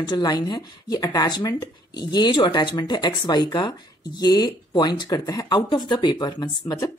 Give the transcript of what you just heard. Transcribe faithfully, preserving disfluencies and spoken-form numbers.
Line है। ये attachment, ये जो अटैचमेंट है एक्स वाई का, ये पॉइंट करता है out of the paper, मतलब।